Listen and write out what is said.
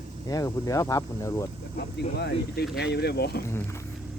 เนี่ยกับคุณเดี๋ยวพับคุณเดี๋ยวรวด ครับจริงว่าตึกแหอยู่ไม่ได้บอก อืม